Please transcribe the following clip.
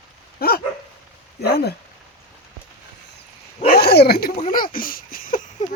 ಹಾ, ಏನ? ರಂಟಿ ಮಗನ.